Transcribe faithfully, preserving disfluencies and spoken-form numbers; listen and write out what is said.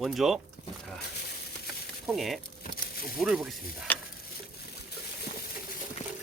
먼저 자, 통에 물을 보겠습니다.